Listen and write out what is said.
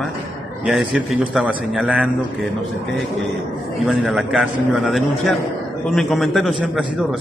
Y a decir que yo estaba señalando, que no sé qué, que iban a ir a la cárcel, me iban a denunciar. Pues mi comentario siempre ha sido